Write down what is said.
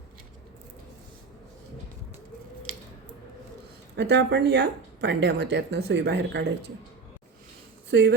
आता आपण या पांढऱ्या मोत्यातनं सुई बाहेर काढायची. सुई.